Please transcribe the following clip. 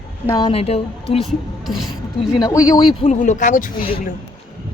না না, এটা তুলসী, তুলসী না, ওই যে ওই ফুলগুলো, কাগজ ফুল যেগুলো।